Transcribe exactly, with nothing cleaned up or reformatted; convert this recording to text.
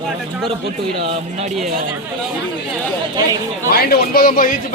நம்பரை போட்டு வைடா முன்னாடியே. பாயிண்ட் ஒன்பது ஒன்பது ஈச்.